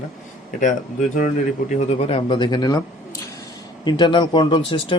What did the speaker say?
এটা দুই ধরনের রিপোর্টই হতে পারে, আমরা দেখে নিলাম। Internal control system.